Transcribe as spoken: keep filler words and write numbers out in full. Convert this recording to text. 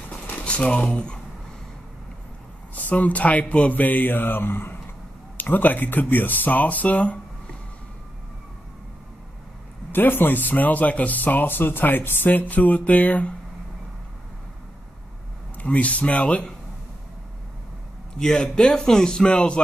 So some type of a, um, look like it could be a salsa. Definitely smells like a salsa type scent to it there. Let me smell it. Yeah, it definitely smells like.